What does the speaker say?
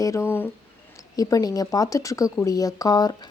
சேரும். இப்போ நீங்கள் பார்த்துட்ருக்கக்கூடிய கார்.